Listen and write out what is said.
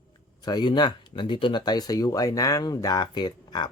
So ayun na, nandito na tayo sa UI ng Dafit app.